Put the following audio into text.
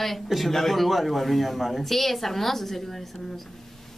Es el mejor lugar igual Viña del Mar, ¿eh? Sí, es hermoso ese lugar, es hermoso.